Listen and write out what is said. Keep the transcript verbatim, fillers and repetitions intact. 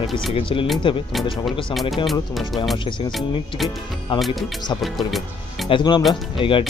একটি second channel link থাকবে। তোমাদের সকলের কাছে আমার একটি অনুরোধ, তোমরা সবাই আমার সেই সেকেন্ড চ্যানেল লিঙ্কটিকে আমাকে একটু সাপোর্ট করবে। এতক্ষণ আমরা এই গাড়িটি।